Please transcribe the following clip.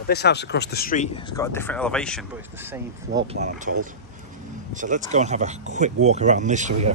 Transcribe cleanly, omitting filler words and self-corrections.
This house across the street has got a different elevation, but it's the same floor plan, I'm told. So let's go and have a quick walk around this so we get a